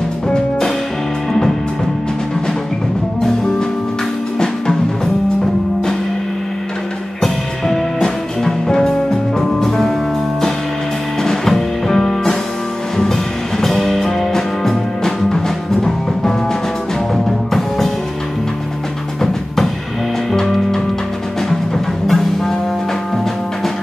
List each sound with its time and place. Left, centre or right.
0.3 s music: centre
7.2 s music: centre
11.2 s music: centre
20.3 s music: centre
22.0 s music: centre